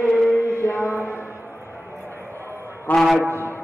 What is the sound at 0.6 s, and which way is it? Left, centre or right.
Music, left.